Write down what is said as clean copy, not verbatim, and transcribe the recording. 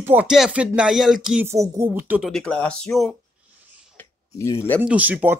Sipòtè Fednaelle ki fè yon gwo bout tonton deklarasyon. Lè m di w sipòtè.